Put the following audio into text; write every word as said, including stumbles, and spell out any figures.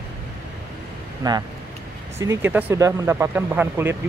Nah, sini kita sudah mendapatkan bahan kulit juga.